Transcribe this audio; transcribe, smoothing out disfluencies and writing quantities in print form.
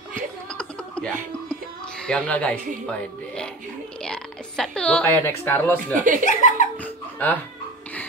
Ya. Ya enggak, guys? Wede. Ya, satu. Gue kayak Nex Carlos nggak? Ah.